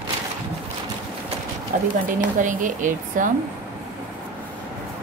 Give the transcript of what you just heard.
अभी कंटिन्यू करेंगे 8 सम।